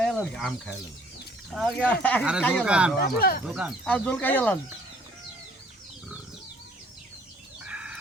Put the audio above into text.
আম খাইলাম। আরে দোকান। আর জল খাইলাম।